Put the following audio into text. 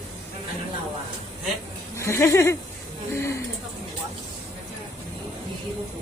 อันนั้นเราอ่ะ เฮ้